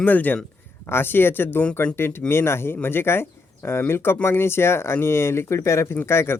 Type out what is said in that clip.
Emulsion असे याच्यात दोन कंटेंट मेन आहे. म्हणजे काय, मिल्क ऑफ मॅग्नेशिया आणि लिक्विड पॅराफिन काय करतात?